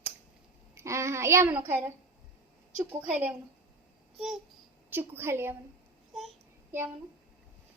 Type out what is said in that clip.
हां हां, या म्हणू खायला. चिक्कू खायला या म्हणू, चिक्कू खायला या म्हणू, या म्हणू.